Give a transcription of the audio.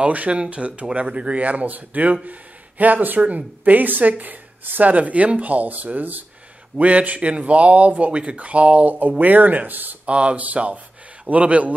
Emotion, to whatever degree animals do, have a certain basic set of impulses which involve what we could call awareness of self. A little bit